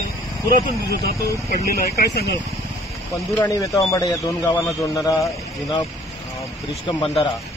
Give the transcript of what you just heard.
पुरातन ब्रिज होता तो पडलेला आहे, काय सांगाल? पणदूर आणि वेताळबांबर्डे या दोन गावांना जोडणारा जुना ब्रिजकम बंधारा.